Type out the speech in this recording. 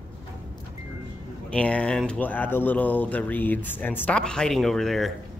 And we'll add the reeds, and stop hiding over there.